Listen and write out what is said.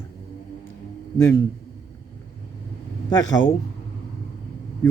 หนึ่ง ถ้าเขา